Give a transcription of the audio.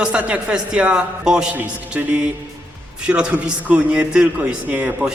Ostatnia kwestia, poślizg, czyli w środowisku nie tylko istnieje